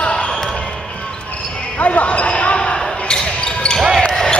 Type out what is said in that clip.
Dai, va!